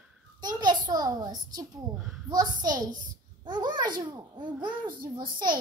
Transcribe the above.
Tem pessoas, tipo vocês, alguns de vocês.